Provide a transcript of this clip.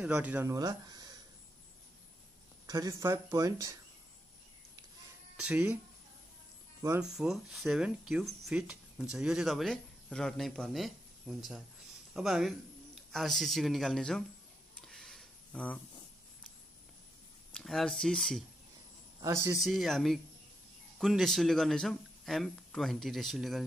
रटिरहनु होला। 35.3147 cube fit हुन्छ। यो चाहिँ तपाईँले रट्नै पर्ने हुन्छ। अब हामी आरसिसीको निकाल्नेछौँ। आरसिसी हामी कुन रेसियोले गर्नेछौँ? M20 रेसियोले गर्ने।